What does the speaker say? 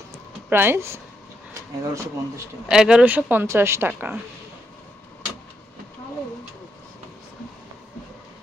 Price 1150 টাকা। 1150 টাকা।